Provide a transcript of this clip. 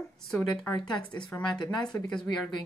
so that our text is formatted nicely, because we are going